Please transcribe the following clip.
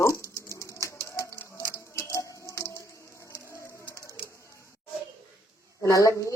நல்லா.